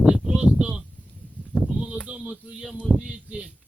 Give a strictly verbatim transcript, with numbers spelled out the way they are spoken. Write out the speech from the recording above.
Не просто у молодому своєму віці.